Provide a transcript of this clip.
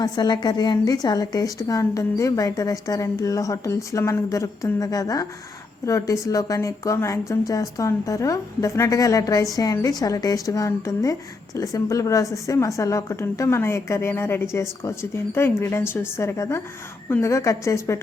Masala curry అండి, చాలా టేస్ట్గా ఉంటుంది. బయట రెస్టారెంట్లలో, హోటల్స్లో మనకు దొరుకుతుంది కదా, రోటీస్లో కానీ ఎక్కువ మ్యాక్సిమం చేస్తూ ఉంటారు. డెఫినెట్గా ఇలా ట్రై చేయండి, చాలా టేస్ట్గా ఉంటుంది. చాలా సింపుల్ ప్రాసెస్. మసాలా ఒకటి ఉంటే మనం ఏ కర్రీ అయినా రెడీ చేసుకోవచ్చు. దీంతో ఇంగ్రీడియంట్స్ చూస్తారు కదా, ముందుగా కట్ చేసి.